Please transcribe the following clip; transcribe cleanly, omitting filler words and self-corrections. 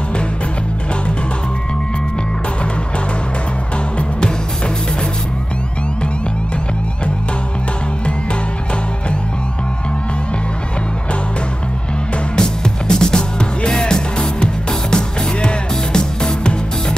Yeah. Yeah.